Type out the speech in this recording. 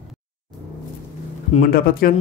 Mendapatkan